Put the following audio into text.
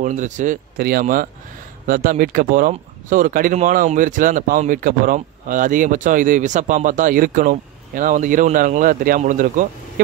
விழுந்துருச்சு தெரியாமல். அதை தான் மீட்க போகிறோம். ஸோ ஒரு கடினமான முயற்சியில் அந்த பாம்பை மீட்க போகிறோம். அது அதிகபட்சம் இது விஷப்பாம்பாக தான் இருக்கணும். ஏன்னா வந்து இரவு நேரங்களில் தெரியாமல் விழுந்திருக்கும்.